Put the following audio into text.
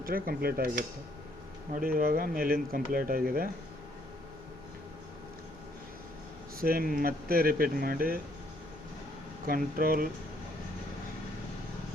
Complete ಆಗುತ್ತೆ. ನೋಡಿ, ಇವಾಗ ಮೇಲಿಂದ ಕಂಪ್ಲೀಟ್ ಆಗಿದೆ. ಸೇಮ್ ಮತ್ತೆ ರಿಪೀಟ್ ಮಾಡಿ, ಕಂಟ್ರೋಲ್.